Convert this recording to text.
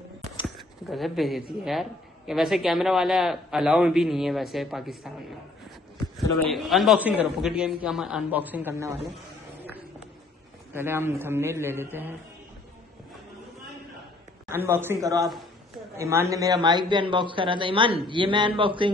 गजब बेइज्जती है यार। ये वैसे कैमरा वाला अलाउ भी नहीं है वैसे पाकिस्तान में। चलो भाई अनबॉक्सिंग करो, पॉकेट गेम की हम अनबॉक्सिंग करने वाले। पहले हम थंबनेल ले लेते हैं। अनबॉक्सिंग करो आप। ईमान ने मेरा माइक भी अनबॉक्स करा था। ईमान ये मैं अनबॉक्सिंग।